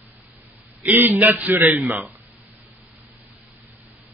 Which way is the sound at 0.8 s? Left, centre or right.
Right.